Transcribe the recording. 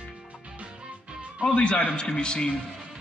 All of these items can be seen.